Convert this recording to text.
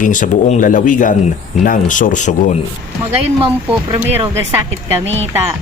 Sa buong lalawigan ng Sorsogon. Magayon man po, primero, garisakit kami, ta